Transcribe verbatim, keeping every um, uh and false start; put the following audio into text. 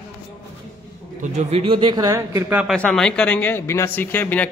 तो जो वीडियो देख रहे हैं कृपया आप ऐसा नहीं करेंगे, बिना सीखे बिना।